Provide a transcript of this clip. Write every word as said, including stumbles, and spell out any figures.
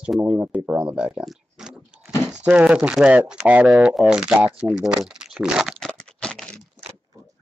Molina paper on the back end. Still looking for that auto of box number two.